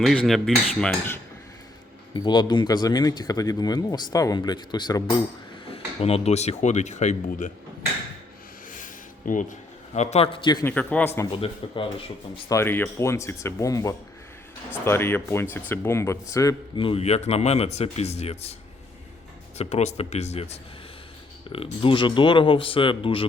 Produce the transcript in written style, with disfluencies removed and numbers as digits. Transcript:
Нижня більш-менш. Була думка замінити їх, а тоді думаю, ну оставим, блядь, хтось робив, воно досі ходить, хай буде. От. А так, техніка класна, бо дехто каже, що там старі японці — це бомба. Старі японці — це бомба. Це, ну, як на мене, це піздець. Це просто піздець. Дуже дорого все, дуже.